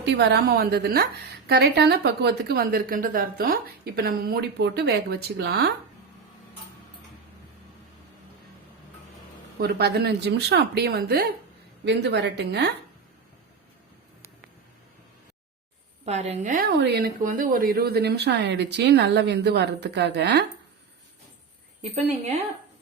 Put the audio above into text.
ஒட்டி வராம வந்ததுன்னா கரெக்டான பக்குவத்துக்கு வந்திருக்குன்றது அர்த்தம். இப்ப நம்ம மூடி போட்டு வேக வச்சுக்கலாம். ஒரு 15 நிமிஷம் அப்படியே வந்து வெந்து வரட்டுங்க. பாருங்க, எனக்கு வந்து ஒரு 20 நிமிஷம் ஆயிடுச்சு நல்லா வெந்து வர்றதுக்காக. இப்ப நீங்க